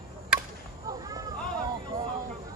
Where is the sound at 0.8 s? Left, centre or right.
Centre.